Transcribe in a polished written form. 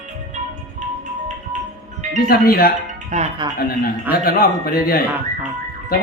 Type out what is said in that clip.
มีซ้ำนี่ละ ค่ะ ค่ะ อันนั้นน่ะ แล้วก็รอไปเรื่อยๆ ค่ะ ค่ะ